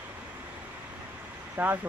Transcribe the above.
Saas.